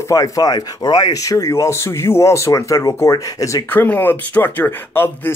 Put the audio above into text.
55, or I assure you I'll sue you also in federal court as a criminal obstructor of the